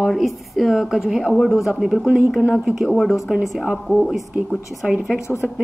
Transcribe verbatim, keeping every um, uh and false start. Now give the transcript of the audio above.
और इस का जो है ओवरडोज आपने बिल्कुल नहीं करना, क्योंकि ओवरडोज करने से आपको इसके कुछ साइड इफ़ेक्ट्स हो सकते हैं।